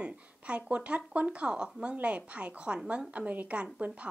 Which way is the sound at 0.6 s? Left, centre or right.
Centre.